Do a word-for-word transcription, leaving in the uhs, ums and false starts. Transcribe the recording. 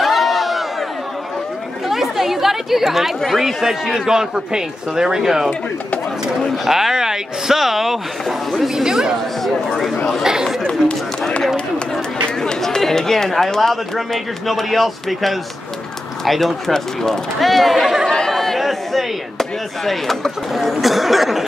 Callista, you gotta do your eyebrows. Bree said she was going for pink, so there we go. All right, so. We do it? And again, I allow the drum majors, nobody else, because I don't trust you all. Just saying, just saying.